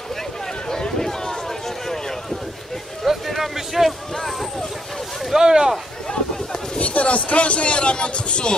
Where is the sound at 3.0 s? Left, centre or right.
Centre.